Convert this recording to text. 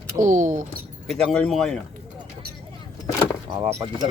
Oo. Pitanggal mo ngayon ah. Mapapadito.